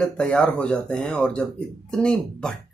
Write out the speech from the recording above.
तैयार हो जाते हैं और जब इतनी।